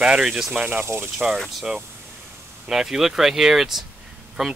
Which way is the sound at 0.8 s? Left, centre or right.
Right.